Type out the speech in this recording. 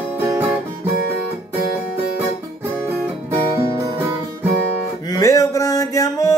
Meu grande amor.